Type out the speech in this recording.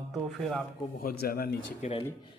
तो फिर आपको बहुत ज़्यादा नीचे की रैली।